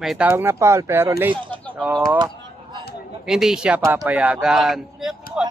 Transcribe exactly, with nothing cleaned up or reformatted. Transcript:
May tawag na foul pero late. So, hindi siya papayagan.